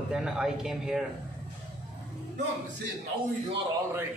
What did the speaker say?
Then I came here. No, see, now you are all right.